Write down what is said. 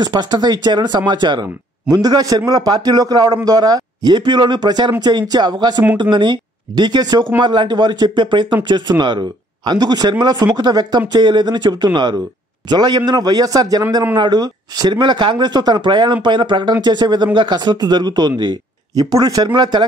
స్పష్టత ఇచ్చారని సమాచారం. ముందుగా షర్మిల పార్టీలోకి రావడం ద్వారా ఏపీలోని ప్రచారం చేయించే అవకాశం ఉంటుందని డీకే శివకుమార్ లాంటి వారు చెప్పే ప్రయత్నం చేస్తున్నారు. అందుకు షర్మిల సుముఖత వ్యక్తం చేయలేదని చెబుతున్నారు. జూలై 8న వైఎస్ఆర్ జన్మదినం నాడు షర్మిల కాంగ్రెస్తో తన ప్రయాణం పైన ప్రకటన చేసే విధంగా కసరత్తు జరుగుతోంది. ఇప్పుడు షర్మిల తెలంగాణ